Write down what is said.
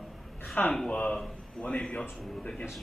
看过国内比较主流的电视。